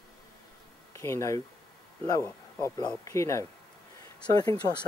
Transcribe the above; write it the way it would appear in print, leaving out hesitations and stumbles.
Kino blow up or blow up Kino. So I think to ourselves,